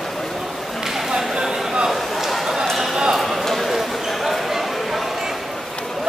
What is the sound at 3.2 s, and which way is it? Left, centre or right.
Clip-clop, centre.